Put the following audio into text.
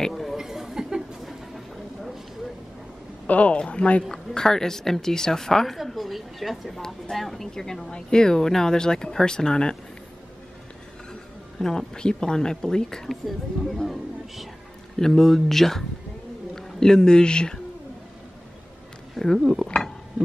Oh, my cart is empty so far. There's a Belleek dresser box, but I don't think you're gonna like it. Ew, no, there's like a person on it. I don't want people on my Belleek. This is Limoges. Limoges. Limoges. Ooh.